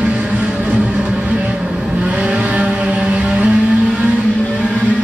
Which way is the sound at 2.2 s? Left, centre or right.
Right.